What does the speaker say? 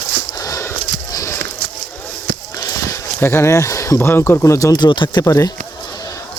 এখানে ভয়ঙ্কর কোনো যন্ত্র থাকতে পারে।